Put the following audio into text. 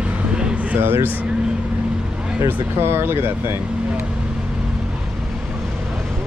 So there's the car. Look at that thing.